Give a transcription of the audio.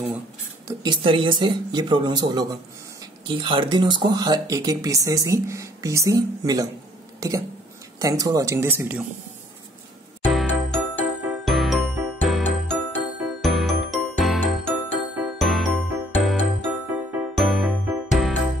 हुआ। तो इस तरीके से ये प्रॉब्लम सोल्व होगा कि हर दिन उसको हर एक एक पीस ही मिला, ठीक है। Thanks for watching this video.